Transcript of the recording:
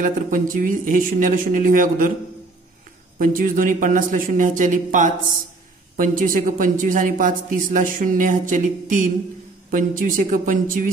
तर 25 हे शून्याला शून्य लिहूया अगोदर. 25 दोन्ही 50ला 0 हातचाली 5, 25 एक 25 आणि 5 30ला 0 हातचाली 3, 25 एक 25.